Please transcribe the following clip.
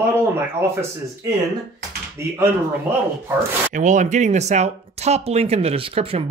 And my office is in the unremodeled part. And while I'm getting this out, top link in the description